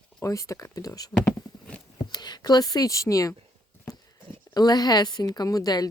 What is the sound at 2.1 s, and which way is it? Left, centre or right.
Speech, left.